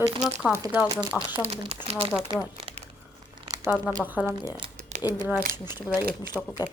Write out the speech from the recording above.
Özümə konfeti aldım. Axşam dedim kino zad var. Dadına baxaram deyə. İndirimə düşmüşdü bu da 79 qəpik.